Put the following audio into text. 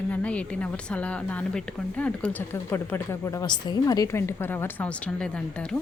18 hours అలా నానబెట్టుకుంటే అటుకులు చక్కగా పొడి పొడిగా కూడా వస్తాయి. మరీ 24 అవర్స్ అవసరం లేదంటారు.